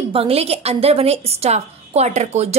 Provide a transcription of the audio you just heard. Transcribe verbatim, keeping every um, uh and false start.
बंगले के अंदर बने स्टाफ क्वार्टर को।